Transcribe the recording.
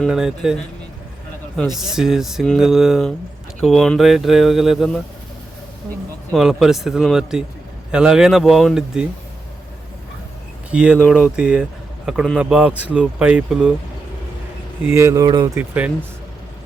అయితే single ఓనరే driver లేదన్నా వాళ్ళ పరిస్థితులను బట్టి ఎలాగైనా బాగుండిద్ది. ఇయే లోడ్ అవుతాయి. అక్కడున్న బాక్సులు, పైపులు ఇయే లోడ్ అవుతాయి ఫ్రెండ్స్.